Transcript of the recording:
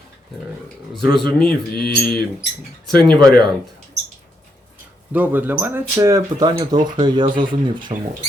Зрозумів, і це не варіант. Добре, для мене це питання трохи, я зрозумів чому.